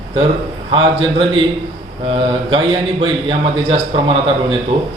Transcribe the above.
तर हा जनरली गाई आणि बैल यामध्ये जास्त प्रमाणात आढळून येतो.